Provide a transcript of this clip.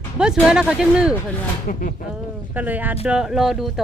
บ่สวยแล้วเขาจึงลื้อเพิ่นว่า เออ ก็เลยอ่ะรอดูต่อ